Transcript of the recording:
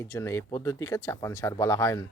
এই জন্য এই পদ্ধতিকে চাপান সার বলা হয়।